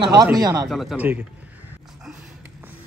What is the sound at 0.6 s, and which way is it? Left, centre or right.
Speech, centre.